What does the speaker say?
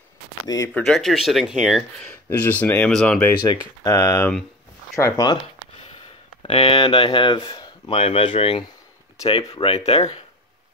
The projector sitting here is just an Amazon Basics tripod, and I have my measuring tape right there.